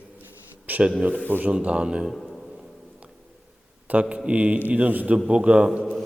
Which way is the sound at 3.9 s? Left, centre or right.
Right.